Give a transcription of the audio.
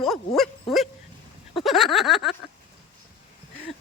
อุ้ยอุ้ย